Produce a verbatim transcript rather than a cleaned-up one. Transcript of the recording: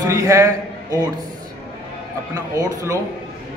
दूसरी है ओट्स। अपना ओट्स लो।